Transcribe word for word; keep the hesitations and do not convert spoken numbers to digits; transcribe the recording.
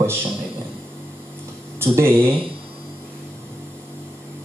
Question again. Today,